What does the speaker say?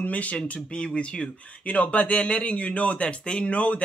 Mission to be with you, but they're letting you know that they know.